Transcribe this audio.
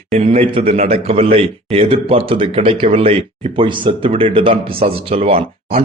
நீ நினைத்தது நடக்கவில்லை, நீ எதிர்பார்த்தது கிடைக்கவில்லை, நீ போய் செத்துவிடு என்றுதான் பிசாசு சொல்வான்.